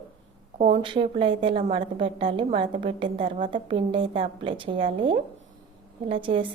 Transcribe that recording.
Cone షేప్లో అయితే ఇలా మడత పెట్టాలి. మడత పెట్టిన తర్వాత పిండి అయితే అప్లై చేయాలి. ఇలా చేసి.